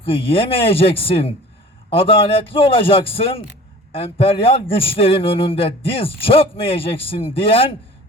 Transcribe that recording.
Yemeyeceksin, adaletli olacaksın, emperyal güçlerin önünde diz çökmeyeceksin diyen.